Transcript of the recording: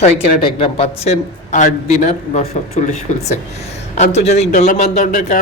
6 carat 1 গ্রাম পাচ্ছেন 8 দিনার 940 ফিলসে। আন্তর্জাতিক dollar মানদণ্ডের কারণে।